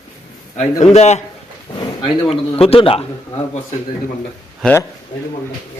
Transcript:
എന്താ? അതിന്റെ മണ്ട. കുത്തുണ്ടാ? ആ, ഫസ്റ്റ് അതിന്റെ മണ്ട. ഏ? അതിന്റെ മണ്ട.